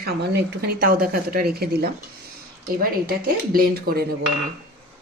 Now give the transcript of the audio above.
সামান্য একটুখানি তাও দেখাতটা রেখে দিলাম। এবার এটাকে ব্লেন্ড করে নেব আমি।